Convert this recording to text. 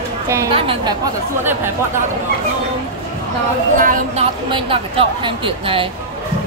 ចា តែមិនប្រែពណ៌តែសួតទេប្រែពណ៌ដល់តម្រងនោមដល់ថ្លើមដល់ធ្មេញដល់កញ្ចក់ថែមទៀតណែ។